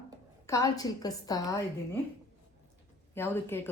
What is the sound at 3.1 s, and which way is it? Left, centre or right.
Speech, centre.